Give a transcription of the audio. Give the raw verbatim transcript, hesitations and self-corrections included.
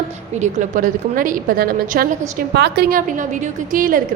வீடியோக்குள்ளே போகிறதுக்கு முன்னாடி இப்போ தான் நம்ம சேனலை ஃபஸ்ட் டைம் பார்க்குறீங்க அப்படின்னா வீடியோக்கு கீழே இருக்கிற